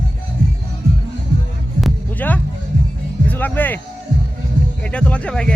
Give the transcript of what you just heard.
পূজা, কিছু লাগবে? এটা তো লজ্জা ভাই।